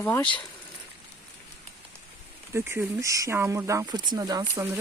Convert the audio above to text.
Var. Dökülmüş yağmurdan, fırtınadan sanırım.